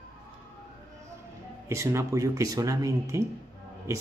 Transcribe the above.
Es un apoyo que solamente es